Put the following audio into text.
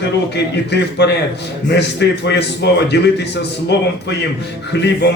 Руки, іти вперед, нести Твоє Слово, ділитися Словом Твоїм, хлібом.